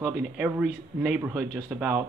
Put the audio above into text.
Club in every neighborhood just about.